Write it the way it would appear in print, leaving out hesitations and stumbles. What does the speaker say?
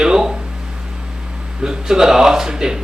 루트가 나왔을 때.